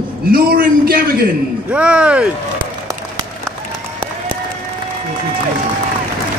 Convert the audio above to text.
Lauren Gavigan. Yay!